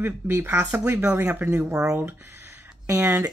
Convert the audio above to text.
be possibly building up a new world. And